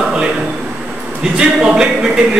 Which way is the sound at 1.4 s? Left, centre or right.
Centre.